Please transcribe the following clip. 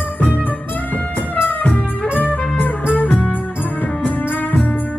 (no speech)